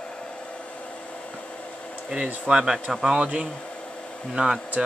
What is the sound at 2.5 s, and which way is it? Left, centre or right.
Speech, centre.